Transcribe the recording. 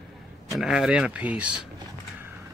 and add in a piece.